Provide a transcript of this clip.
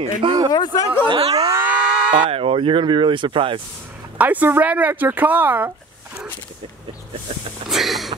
A new motorcycle? All right, well, you're going to be really surprised. I saran wrapped your car.